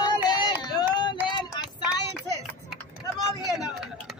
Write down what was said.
Nolan, our scientist. Come over here, Nolan.